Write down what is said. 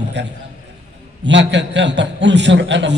Maka keempat unsur alam.